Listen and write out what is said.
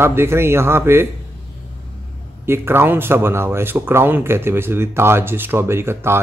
आप देख रहे हैं यहाँ पे एक क्राउन सा बना हुआ है, इसको क्राउन कहते हैं बेसिकली, ताज, स्ट्रॉबेरी का ताज।